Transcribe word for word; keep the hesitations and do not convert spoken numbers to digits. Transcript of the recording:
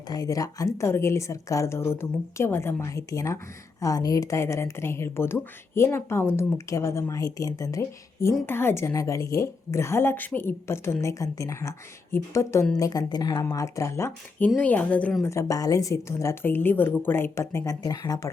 ಇದ್ದೀರಾ ಅಂಥವ್ರಿಗೆ ಇಲ್ಲಿ ಸರ್ಕಾರದವರು ಒಂದು ಮುಖ್ಯವಾದ ಮಾಹಿತಿಯನ್ನು ನೀಡ್ತಾ ಇದ್ದಾರೆ ಅಂತಲೇ ಹೇಳ್ಬೋದು. ಏನಪ್ಪ ಒಂದು ಮುಖ್ಯವಾದ ಮಾಹಿತಿ ಅಂತಂದರೆ, ಇಂತಹ ಜನಗಳಿಗೆ ಗೃಹಲಕ್ಷ್ಮಿ ಇಪ್ಪತ್ತೊಂದನೇ ಕಂತಿನ ಹಣ, ಇಪ್ಪತ್ತೊಂದನೇ ಕಂತಿನ ಹಣ ಮಾತ್ರ ಅಲ್ಲ, ಇನ್ನೂ ಯಾವುದಾದ್ರೂ ನಮ್ಮ ಹತ್ರ ಬ್ಯಾಲೆನ್ಸ್ ಇತ್ತು ಅಂದರೆ ಅಥವಾ ಇಲ್ಲಿವರೆಗೂ ಕೂಡ ಇಪ್ಪತ್ತನೇ ಕಂತಿನ ಹಣ ಪಡ್ಕೊಂಡು.